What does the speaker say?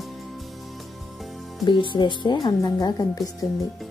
Beads వేస్తే అందంగా కనిపిస్తుంది.